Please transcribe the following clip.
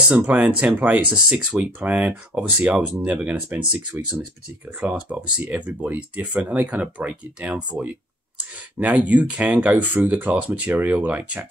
Lesson plan template, it's a 6-week plan. Obviously, I was never going to spend 6 weeks on this particular class, but obviously everybody's different and they kind of break it down for you. Now you can go through the class material like